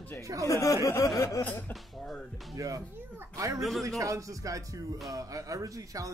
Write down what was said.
Challenging. Hard. Yeah. I originally challenged this guy to. I originally challenged.